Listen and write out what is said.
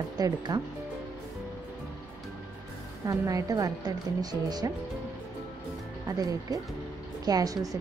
വറുത്തെടുക്കാം. നന്നായിട്ട് വറുത്തെടുത്തതിന് ശേഷം അതിലേക്ക് കാഷ്യൂസ്.